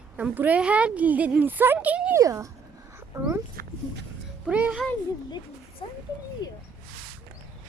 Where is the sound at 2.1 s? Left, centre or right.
Right.